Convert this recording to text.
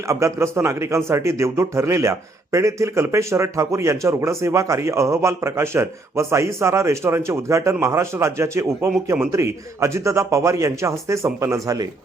अपघातग्रस्त नागरिकांसाठी देवदूत ठरलेल्या पेण येथील कल्पेश शरद ठाकूर यांच्या रुग्णसेवा कार्य अहवाल प्रकाशन व साई सारा रेस्टॉरंटचे उद्घाटन महाराष्ट्र राज्याचे उपमुख्यमंत्री अजितदादा पवार यांच्या हस्ते संपन्न झाले.